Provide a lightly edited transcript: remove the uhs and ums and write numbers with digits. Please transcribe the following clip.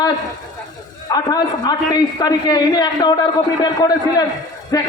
28, 28 তারিখে ইনি একটা অর্ডার কপি বের করেছিলেন।